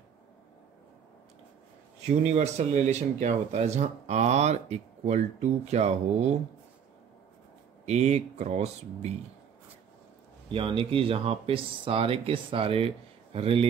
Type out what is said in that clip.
Universal relation क्या होता है? जहां R equal to क्या हो, A cross B, यानी कि जहां पे सारे के सारे रिलेशन।